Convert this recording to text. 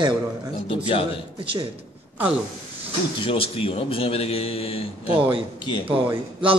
Euro. Raddoppiate. Certo. Allora. Tutti ce lo scrivono, bisogna vedere che poi, chi è. Poi la